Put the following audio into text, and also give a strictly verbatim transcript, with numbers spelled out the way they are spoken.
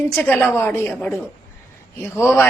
గలవాడు ఎవడు? యెహోవా.